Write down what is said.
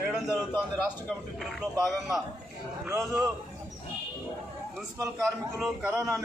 చేయడం జరుగుతోంది. రాష్ట్ర కమిటీ పిలుపులో భాగంగా ఈరోజు మున్సిపల్ కార్మికులు కరోనా.